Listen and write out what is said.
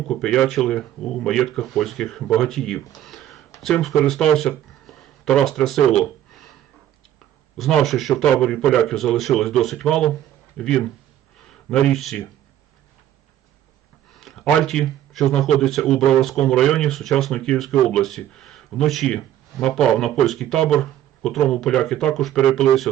Пиячили у маєтках польських багатіїв. Цим скористався Тарас Трясило. Знавши, що в таборі поляків залишилось досить мало, він на річці Альті, що знаходиться у Броварському районі сучасної Київської області, вночі напав на польський табор, в котрому поляки також перепилися.